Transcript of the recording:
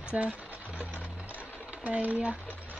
Bay.